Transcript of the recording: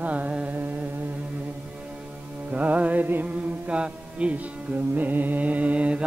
है। करीम का इश्क मेरा।